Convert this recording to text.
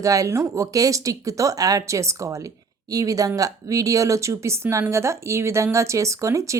గాయలను ఒకే స్టిక్తో add చేసుకోవాలి. ఈ విధంగా వీడియోలో చూపిస్తున్నాను కదా, ఈ విధంగా చేసుకొని.